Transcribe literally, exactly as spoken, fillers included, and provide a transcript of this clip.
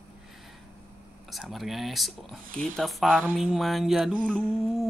Sabar guys, kita farming manja dulu.